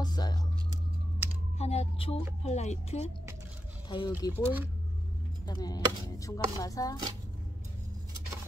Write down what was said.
썼어요. 산야초, 펄라이트, 다육이볼, 그 다음에 중간마사.